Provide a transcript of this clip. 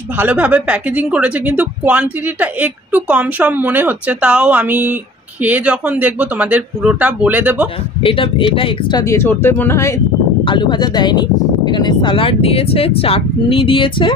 ভালোভাবে প্যাকেজিং করেছে, কিন্তু কোয়ান্টিটিটা একটু কম সম মনে হচ্ছে। তাও আমি খেয়ে যখন দেখবো তোমাদের পুরোটা বলে দেবো। এটা এক্সট্রা দিয়েছে, ওতে মনে হয় আলু ভাজা দেয়নি। এখানে স্যালাড দিয়েছে, চাটনি দিয়েছে।